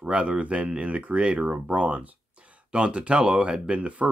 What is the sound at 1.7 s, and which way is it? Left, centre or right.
Speech, right.